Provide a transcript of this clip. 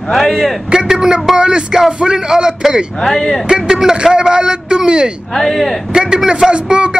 Kadibna booliskaa fulin oo la tegey. Kadibna qaybaa la dumiyey. Kadibna Facebook.